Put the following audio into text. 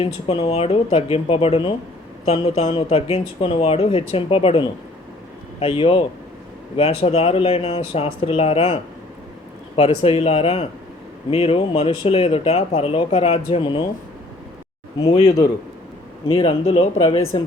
హెచ్చించుకొనువాడు తగ్గింపబడును, తన్ను తాను తగ్గించుకొనువాడు హెచ్చింపబడును. అయ్యో, వేషధారులైన శాస్త్రులారా, పరిసయ్యులారా, మీరు మనుష్యుల ఎదుట పరలోక రాజ్యమును మూయుదురు, మీరందులో ప్రవేశింప.